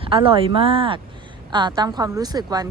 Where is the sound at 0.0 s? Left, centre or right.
Centre.